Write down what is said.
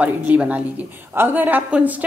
और इडली बना लीजिए। अगर आपको इंस्टेंट